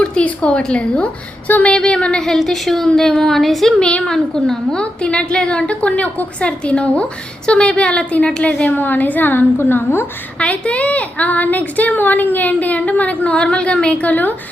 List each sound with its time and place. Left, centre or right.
0.0 s a sound: left
0.7 s a woman's voice: left; by 3.8 s centre
3.8 s a woman's voice: centre
4.0 s a woman's voice: centre
8.7 s a woman's voice: left
10.3 s a woman's voice: left